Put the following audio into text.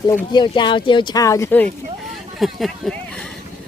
ลงเจียวจาวเจียวชาวเลย